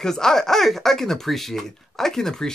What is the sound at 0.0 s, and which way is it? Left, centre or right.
Speech, centre.